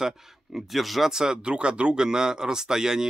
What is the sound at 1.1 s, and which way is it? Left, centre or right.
Speech, right.